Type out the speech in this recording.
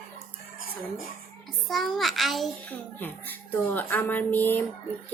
সালাম দাও। আসসালামু আলাইকুম। হ্যাঁ, তো আমার মেয়ে।